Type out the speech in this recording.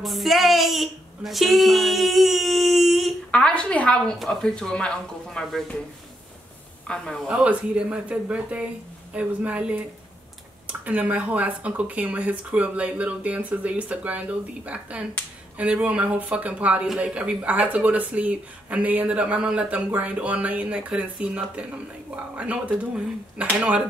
Say cheese. I actually have a picture with my uncle for my birthday on my wall. I was heated. My 5th birthday, it was mad lit. And then my whole ass uncle came with his crew of like little dancers. They used to grind OD back then. And they ruined my whole fucking party. Like I had to go to sleep, and they ended up, my mom let them grind all night and I couldn't see nothing. I'm like, wow, I know what they're doing. I know how to